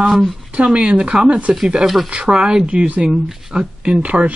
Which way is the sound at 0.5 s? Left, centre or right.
Right.